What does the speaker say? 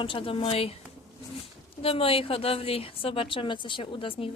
Do mojej hodowli. Zobaczymy, co się uda z nich.